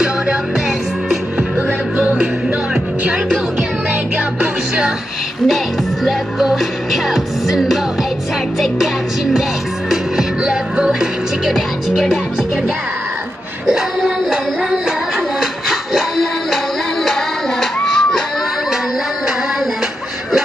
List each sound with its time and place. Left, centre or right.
0.0 s music: centre
2.0 s music: right
4.4 s music: centre
6.0 s music: centre
13.7 s music: centre
17.8 s a sound: centre